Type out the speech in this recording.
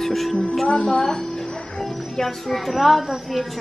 Ксюша ничего. Мама, я с утра до вечера.